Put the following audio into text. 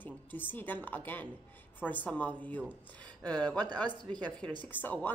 To see them again for some of you. What else do we have here? 601.